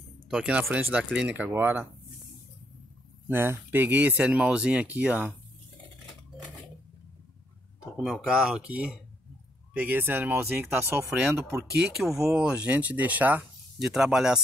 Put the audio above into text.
Tô aqui na frente da clínica agora, né? Peguei esse animalzinho aqui, ó. Tô com meu carro aqui. Peguei esse animalzinho que tá sofrendo. Por que que eu vou, gente, deixar de trabalhar?